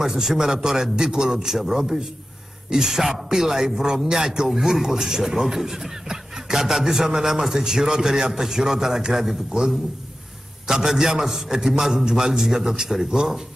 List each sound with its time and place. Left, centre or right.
0.0 s a man's voice: centre
1.5 s a man's voice: centre
6.0 s a sound: centre
7.2 s a man's voice: centre
10.7 s a man's voice: centre
11.2 s a man's voice: centre
11.5 s a man's voice: right